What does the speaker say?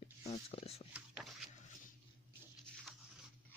Let's go this way.